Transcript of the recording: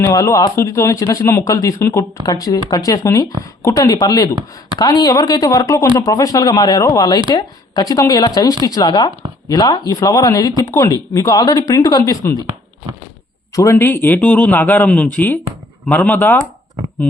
వాళ్ళు ఆ సూదితోనే చిన్న చిన్న ముక్కలు తీసుకుని కట్ చేసుకుని కుట్టండి, పర్లేదు. కానీ ఎవరికైతే వర్క్లో కొంచెం ప్రొఫెషనల్గా మారారో వాళ్ళైతే ఖచ్చితంగా ఇలా చైన్ స్టిచ్ లాగా ఇలా ఈ ఫ్లవర్ అనేది తిప్పుకోండి. మీకు ఆల్రెడీ ప్రింట్ కనిపిస్తుంది. చూడండి, ఏటూరు నాగారం నుంచి మర్మదా.